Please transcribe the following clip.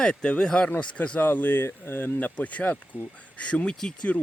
Знаєте, ви гарно сказали на початку, що ми тільки.